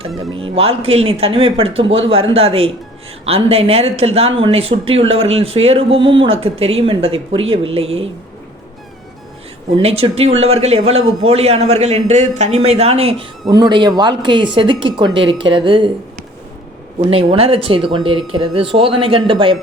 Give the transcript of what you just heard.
தங்கமே, வாழ்க்கையில் நீ தனிமைப்படுத்தும் போது வருந்தாதே. அந்த நேரத்தில் தான் உன்னை சுற்றியுள்ளவர்களின் சுயரூபமும் உனக்கு தெரியும் என்பதை புரியவில்லையே. உன்னை சுற்றியுள்ளவர்கள் எவ்வளவு போலியானவர்கள் என்று தனிமைதானே உன்னுடைய வாழ்க்கையை செதுக்கிக் கொண்டிருக்கிறது, உன்னை உணரச் செய்து கொண்டிருக்கிறது. சோதனை கண்டு.